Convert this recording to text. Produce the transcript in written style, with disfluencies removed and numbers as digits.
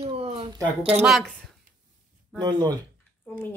Так, у кого? Макс. 0-0. У меня.